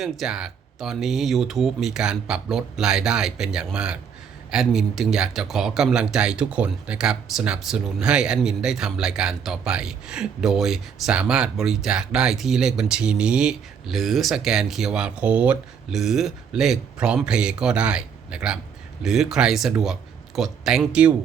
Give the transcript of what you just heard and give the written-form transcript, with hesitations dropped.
นื่องจากตอนนี้ YouTube มีการปรับลดรายได้เป็นอย่างมาก แอดมินจึงอยากจะขอกำลังใจทุกคนนะครับ สนับสนุนให้แอดมินได้ทำรายการต่อไป โดยสามารถบริจาคได้ที่เลขบัญชีนี้ หรือสแกน QR Code หรือเลขพร้อมเพย์ก็ได้นะครับ หรือใครสะดวกกด thank you.